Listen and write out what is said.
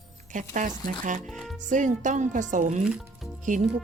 แคคตัสนะคะ ซึ่งต้องผสมหินภู